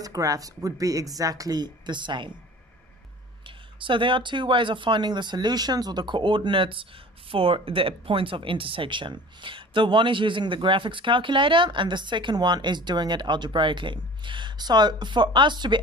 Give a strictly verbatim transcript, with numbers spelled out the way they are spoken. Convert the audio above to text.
Graphs would be exactly the same. So there are two ways of finding the solutions or the coordinates for the points of intersection. The one is using the graphics calculator and the second one is doing it algebraically. So for us to be